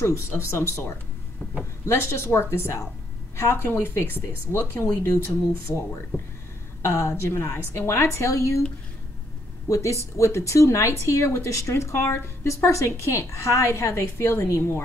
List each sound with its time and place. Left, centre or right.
0.0 s speech: left
6.8 s a woman's voice: left
9.7 s a woman's voice: left